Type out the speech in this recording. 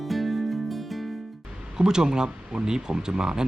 คุณผู้ชมครับ วันนี้ผมจะมาแนะ